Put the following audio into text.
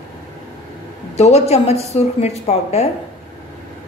2 चम्मच सुर्ख मिर्च पाउडर।